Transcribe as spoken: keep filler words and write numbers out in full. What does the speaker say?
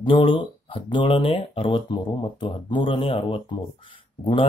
ಹದಿನೇಳು ಹದಿನೇಳನೇ ಅರವತ್ತ್ಮೂರು ಮತ್ತು ಹದಿಮೂರನೇ ಅರವತ್ತ್ಮೂರು ಗುಣ.